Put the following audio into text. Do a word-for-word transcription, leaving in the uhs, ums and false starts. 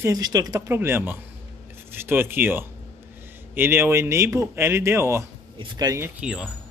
Esse resistor aqui tá com problema. Esse resistor aqui, ó. Ele é o Enable L D O. Esse carinha aqui, ó.